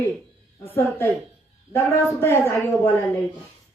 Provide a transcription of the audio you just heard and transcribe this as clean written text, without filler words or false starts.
संत आहे, दगडावर सुद्धा या जागेवर बोलायला लाविता.